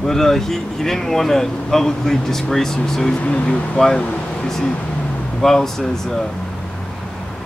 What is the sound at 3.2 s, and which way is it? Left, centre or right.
Speech, left.